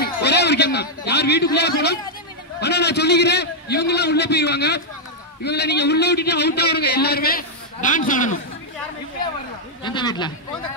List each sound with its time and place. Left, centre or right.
0.0 s a man's voice: left
9.8 s speech: centre